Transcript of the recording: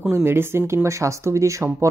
কোনো মেডিসিন কিংবা স্বাস্থ্যবিধি সম্পর্কে।